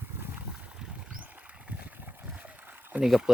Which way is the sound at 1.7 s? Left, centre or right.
Right.